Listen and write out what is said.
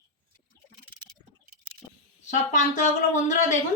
সব পান্তুয়াগুলো বন্ধুরা দেখুন।